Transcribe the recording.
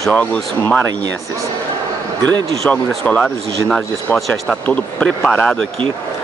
Jogos Maranhenses. Grandes jogos escolares, o ginásio de esporte já está todo preparado aqui.